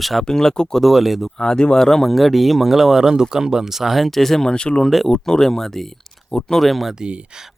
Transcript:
షాపింగ్లకు కొదవలేదు. ఆదివారం అంగడి, మంగళవారం దుకాన్ బంద్. సహాయం చేసే మనుషులుండే ఉట్నూరే మాది, ఉట్నూరే మాది.